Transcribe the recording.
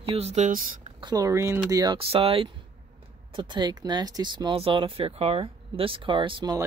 Use this chlorine dioxide to take nasty smells out of your car. This car smells.